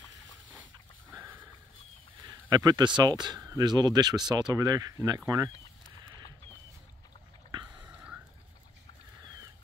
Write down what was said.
I put the salt, there's a little dish with salt over there in that corner.